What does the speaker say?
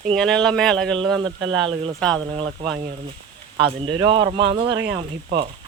ഇങ്ങനെയുള്ള മേളകളിൽ വന്നിട്ടുള്ള ആളുകൾ സാധനങ്ങളൊക്കെ വാങ്ങിയിരുന്നു. അതിന്റെ ഒരു ഓർമ്മ എന്ന് പറയാം ഇപ്പോൾ.